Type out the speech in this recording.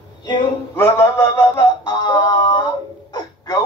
You. La la la la la. Ah. Go.